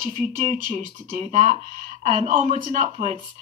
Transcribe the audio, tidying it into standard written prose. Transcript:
If you do choose to do that, onwards and upwards.